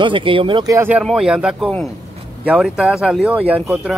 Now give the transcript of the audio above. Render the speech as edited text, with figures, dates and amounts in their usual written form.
Entonces, que yo miro que ya se armó, ya anda con... Ya ahorita ya salió, ya encontró.